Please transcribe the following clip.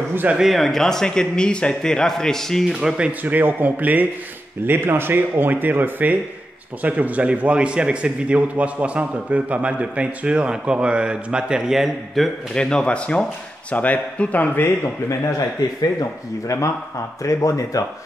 Vous avez un grand 5,5, ça a été rafraîchi, repeinturé au complet. Les planchers ont été refaits. C'est pour ça que vous allez voir ici avec cette vidéo 360 un peu pas mal de peinture, encore du matériel de rénovation. Ça va être tout enlevé, donc le ménage a été fait, donc il est vraiment en très bon état.